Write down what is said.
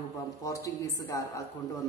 രൂപം പോർച്ചുഗീസുകാർ കൊണ്ടുവന്നു.